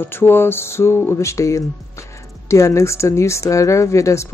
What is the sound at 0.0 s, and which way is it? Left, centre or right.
Speech, left.